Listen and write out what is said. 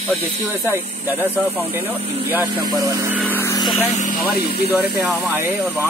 और जिसकी वजह से दादा साहब फाउंटेन है वो इंडिया नंबर 1 है। तो फ्रेंड्स, हमारे यूपी दौरे पे हम आए और वहाँ।